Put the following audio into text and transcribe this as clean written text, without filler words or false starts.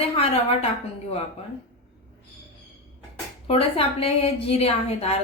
हा रवा टाकून घेऊ आपण. थोडेसे आपले हे जिरे आहेत.